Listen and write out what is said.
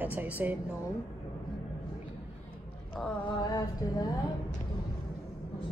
That's how you say it, Knull. After that,